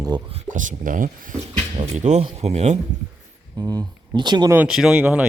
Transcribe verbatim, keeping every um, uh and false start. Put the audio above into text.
것 같습니다. 여기도 보면 음, 이 친구는 지렁이가 하나.